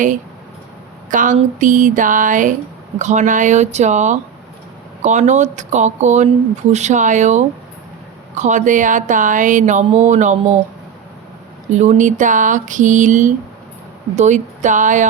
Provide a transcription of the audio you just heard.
কান্তিদায় ঘনায় চ কনৎককন ভূষায় খদয়াতায় নমো নমঃ। লুনিতাখিল দৈত্যায়।